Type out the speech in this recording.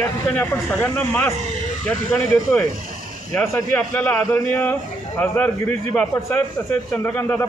या ठिकाणी आपण सगळ्यांना मास्क या ठिकाणी देतोय. यासाठी आपल्याला आदरणीय खासदार गिरीशजी बापट साहेब तसेच चंद्रकांतदादा.